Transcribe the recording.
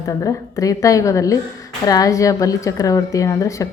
ಅಂತಂದ್ರೆ ತ್ರೇತಾಯುಗದಲ್ಲಿ ರಾಜ ಬಲಿ ಚಕ್ರವರ್ತಿ ಏನಂದ್ರೆ.